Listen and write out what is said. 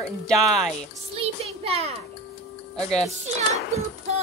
And die. Sleeping bag. Okay. Slumber.